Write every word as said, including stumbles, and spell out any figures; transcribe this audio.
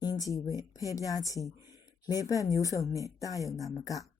အင်္ကျီဝတ်ဖဲပြားချည်လည်ပတ်မျိုးစုံနှင့်တရုံသာမက။